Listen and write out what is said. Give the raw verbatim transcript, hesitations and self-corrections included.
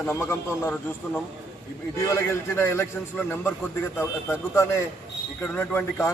నమ్మకంతో ఉన్నారో చూస్తున్నాం. ఇ- ఇటీవల గెలిచిన ఎలక్షన్స్ లో నెంబర్ కొద్దిగా తగ్గుతానే ఇక్కడ ఉన్నటువంటి.